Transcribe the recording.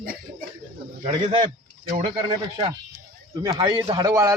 घाडगे साहेब, एवढं करण्यापेक्षा तुम्ही हाही झाडं वाळायला.